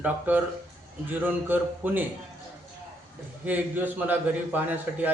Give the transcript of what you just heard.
Doctor Jironkar, Pune हे एक दिवस मला घरी पाहण्यासाठी.